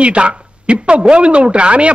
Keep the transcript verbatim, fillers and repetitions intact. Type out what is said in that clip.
இப்ப கோவிந்தம் விட்டு ஆனைய.